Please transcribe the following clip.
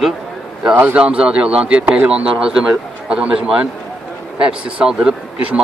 Hazreti Hamza radıyallahu anh, diğer pehlivanlar, Hazreti Ömer, Hazreti Ecmaîn hepsi saldırıp düşman.